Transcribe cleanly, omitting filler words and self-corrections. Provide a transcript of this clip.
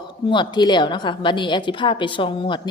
งวดที่แล้วนะคะ บัดนี้แอดสิพาไปส่องงวด